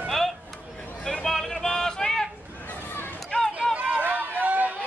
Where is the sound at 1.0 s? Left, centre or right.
Centre.